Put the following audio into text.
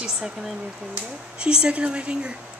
She's sucking on your finger? She's sucking on my finger.